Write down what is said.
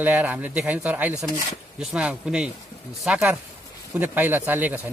ल्याएर हामीले देखायौँ, तर अहिलेसम्म यसमा कुनै साकार कुनै पाइला चालिएका छैन।